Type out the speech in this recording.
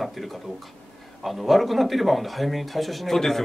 なってるかどうか、悪くなってれば早めに対処しないと。そうです。